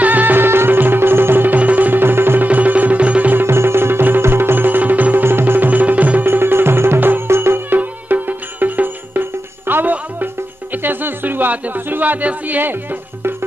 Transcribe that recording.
अब इते से शुरुआत है, शुरुआत ऐसी है।